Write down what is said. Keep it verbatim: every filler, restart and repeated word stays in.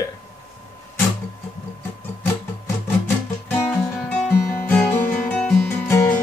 Here.